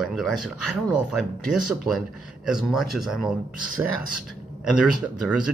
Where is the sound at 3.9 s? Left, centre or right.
Left.